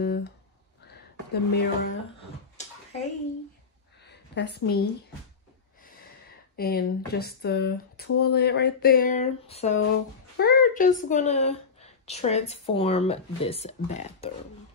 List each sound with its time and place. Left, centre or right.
0.0 s a sound: left
1.3 s a woman's voice: left
2.5 s bathtub: centre
4.1 s a woman's voice: left
6.5 s a woman's voice: left